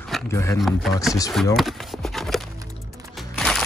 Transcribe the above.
Go ahead and unbox this for y'all.